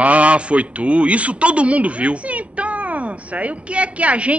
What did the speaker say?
Ah, foi tu. Isso todo mundo viu. Então, e o que é que a gente